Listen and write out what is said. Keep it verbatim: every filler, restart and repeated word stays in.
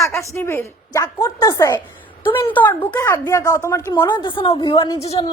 আকাশ নিবিড় যা করতেছে, তুমি তোমার বুকে হাত দিয়া গাও, তোমার কি মনে হইতেছে না ও ভিউয়ার নিজের জন্য?